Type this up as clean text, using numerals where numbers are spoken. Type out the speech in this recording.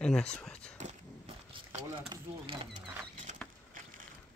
Ana sifat. Holati zo'r mollar.